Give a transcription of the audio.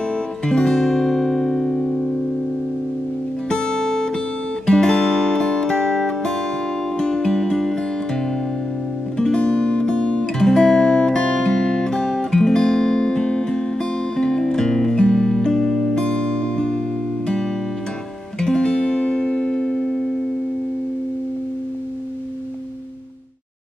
(no speech)